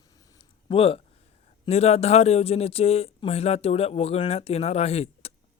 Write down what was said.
व निराधार योजनेचे महिला तेवढ्या वगळण्यात येणार आहेत.